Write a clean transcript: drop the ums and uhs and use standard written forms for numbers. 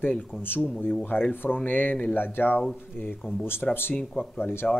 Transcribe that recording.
Del consumo, dibujar el front-end, el layout con Bootstrap 5 actualizado.